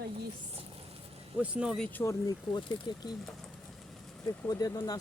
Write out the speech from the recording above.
Їсть. Ось новий чорний котик, який приходить до нас.